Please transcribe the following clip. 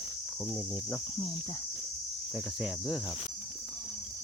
ขมนิดๆ เนาะ แม่นจ้ะ แต่ก็แซ่บเด้อครับ